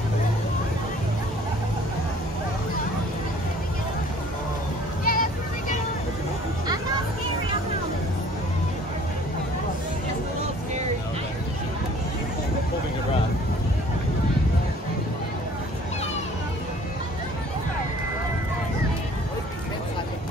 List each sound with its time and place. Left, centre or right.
5.0 s vehicle: left